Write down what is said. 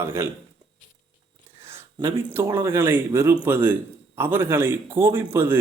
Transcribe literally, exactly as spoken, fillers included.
நபித்தோழர்களை வெறுப்பது, அவர்களை கோபிப்பது.